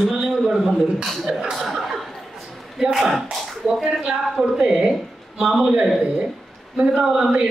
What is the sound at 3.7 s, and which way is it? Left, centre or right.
A man's voice, centre.